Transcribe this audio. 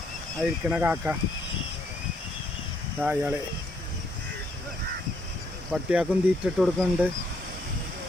ആയിരിക്കണ കാക്ക. അയാളെ പട്ടിയാക്കും തീറ്റിട്ട് കൊടുക്കുന്നുണ്ട്.